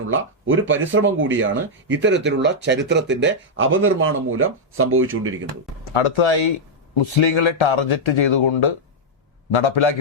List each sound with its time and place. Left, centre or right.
0.1 s speech: right
5.9 s speech: left